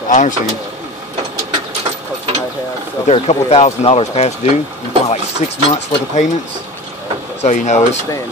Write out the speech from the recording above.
I understand. But they're a couple thousand dollars past due. You want like 6 months worth of payments. So, you know, it's...